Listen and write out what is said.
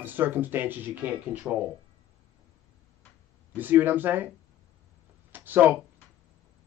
The circumstances you can't control. You see what I'm saying? So,